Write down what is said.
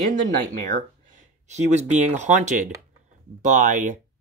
In the nightmare, he was being haunted by